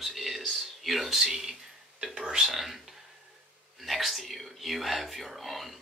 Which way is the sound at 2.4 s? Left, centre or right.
Centre.